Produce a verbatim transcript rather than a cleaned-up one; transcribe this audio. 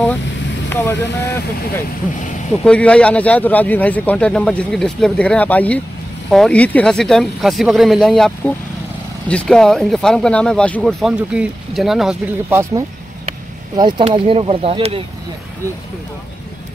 होगा? इसका वजन है फिफ्टी फाइव। तो कोई भी भाई आना चाहे तो राजवीर भाई से कॉन्टैक्ट नंबर जिसके डिस्प्ले पे दिख रहे हैं, आप आइए। और ईद के खसी टाइम खसी बकरे मिल जाएंगे आपको, जिसका इनके फार्म का नाम है वाशु गोट फार्म, जो कि जनाना हॉस्पिटल के पास में राजस्थान अजमेर में पड़ता है। ये देखिए, ये।